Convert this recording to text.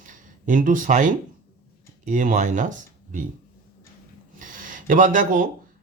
Into sine A minus B. এবার দেখো।